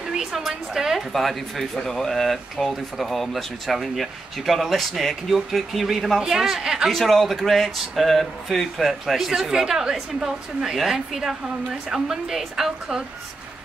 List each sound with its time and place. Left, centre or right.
0.1 s a woman's voice: centre
1.1 s speech: centre
6.9 s a woman's voice: centre